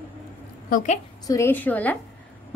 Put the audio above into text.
Okay, so ரேஷியோவில்.